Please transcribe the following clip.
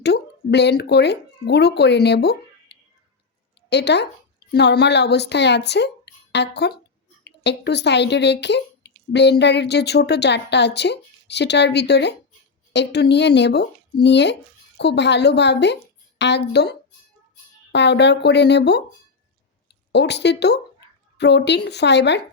একটু ব্লেন্ড করে গুঁড়ো করে নেব। এটা নর্মাল অবস্থায় আছে। এখন একটু সাইডে রেখে ব্লেন্ডারের যে ছোট জারটা আছে সেটার ভিতরে একটু নিয়ে নেব। নিয়ে খুব ভালোভাবে একদম পাউডার করে নেব। ওটসে তো প্রোটিন, ফাইবার।